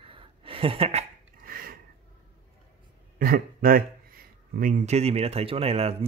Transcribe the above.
Đây, mình chưa gì mình đã thấy chỗ này là.